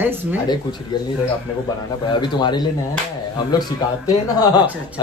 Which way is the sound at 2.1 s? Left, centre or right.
Centre.